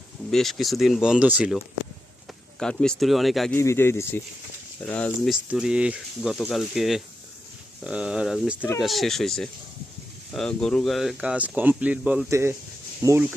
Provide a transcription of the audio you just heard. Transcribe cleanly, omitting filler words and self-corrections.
বেশ কিছুদিন বন্ধ ছিল। কাঠমিস্ত্রি অনেক আগেই বিদায় দিছি। রাজমিস্ত্রি গতকালকে রাজমিস্ত্রির কাজ শেষ হয়েছে। গরুর কাজ কমপ্লিট বলতে মূল।